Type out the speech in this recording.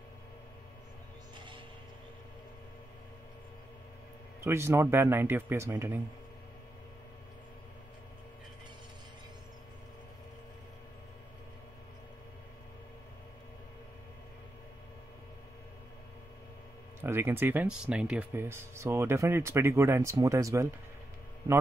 So which is not bad, 90 FPS maintaining. As you can see friends, 90 FPS. So definitely it's pretty good and smooth as well. Not